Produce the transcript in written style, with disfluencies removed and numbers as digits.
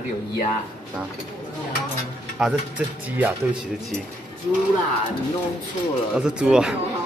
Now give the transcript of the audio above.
有鸭。啊，这鸡啊，对不起，是鸡。猪啦，你弄错了。哦，是猪啊。